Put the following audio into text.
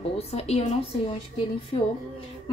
Bolsa e eu não sei onde que ele enfiou.